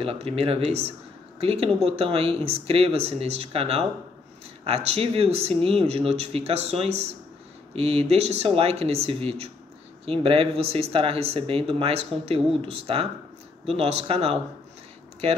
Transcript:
Pela primeira vez, clique no botão aí, inscreva-se neste canal, ative o sininho de notificações e deixe seu like nesse vídeo, que em breve você estará recebendo mais conteúdos, tá? Do nosso canal. Quero